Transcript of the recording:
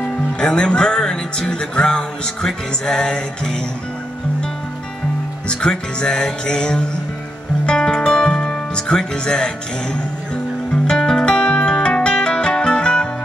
And then burn it to the ground as quick as I can. As quick as I can. As quick as I can.